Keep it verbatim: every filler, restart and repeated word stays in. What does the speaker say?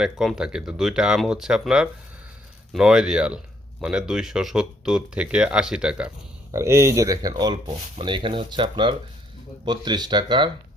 কম থাকে। তো দুইটা আম হচ্ছে আপনার নয় রিয়াল, মানে দুইশো সত্তর থেকে আশি টাকা। আর এই যে দেখেন অল্প, মানে এখানে হচ্ছে আপনার বত্রিশ টাকার।